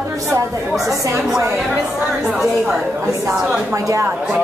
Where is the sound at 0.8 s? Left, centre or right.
Right.